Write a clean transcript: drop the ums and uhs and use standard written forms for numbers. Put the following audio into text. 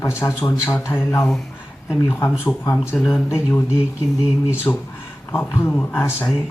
ประชาชนชาวไทยเราได้มีความสุขความเจริญ ได้อยู่ดีกินดีมีสุข เพราะพึ่งอาศัย